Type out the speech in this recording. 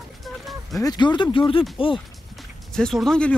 Evet gördüm gördüm. Oh. Ses oradan geliyor.